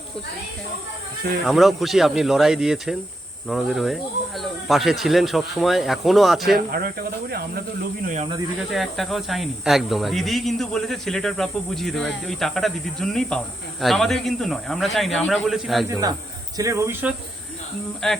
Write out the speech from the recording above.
খুশি, হ্যাঁ। আমরাও খুশি আপনি লড়াই দিয়েছেন ননদের হয়ে, খুব ভালো। পাশে ছিলেন সব সময়, এখনো আছেন। আরো একটা কথা বলি, আমরা তো লোভী নই, আমরা দিদির কাছে এক টাকাও চাইনি। একদম একদম। দিদি কিন্তু বলেছে ছেলেটার প্রাপ্য বুঝিয়ে দেবো, ওই টাকাটা দিদির জন্যই পাওনা, আমাদের কিন্তু নয়। আমরা চাইনি, আমরা বলেছিলাম যে না, ছেলের ভবিষ্যৎ এক।